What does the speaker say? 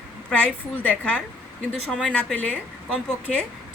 প্রায় ফুল দেখার, কিন্তু সময় না পেলে কমপক্ষে।